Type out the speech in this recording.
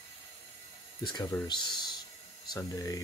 This covers Sunday,